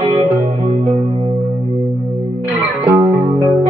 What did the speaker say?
(no speech)